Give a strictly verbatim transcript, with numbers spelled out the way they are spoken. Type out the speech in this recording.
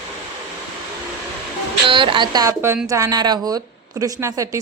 तर आता आपण जाणार आहोत कृष्णासाठी.